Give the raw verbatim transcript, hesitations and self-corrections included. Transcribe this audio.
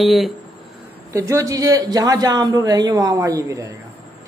ये तो जो चीज़ें जहाँ जहाँ हम लोग रहेंगे वहाँ वहाँ ये भी रहेगा।